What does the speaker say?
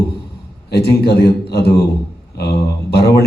I think ಅದು ಬರವಣಿಗೆ.